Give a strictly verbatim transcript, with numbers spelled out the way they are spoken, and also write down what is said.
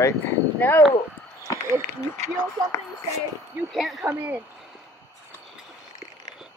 Right? No. If you steal something, say, you can't come in.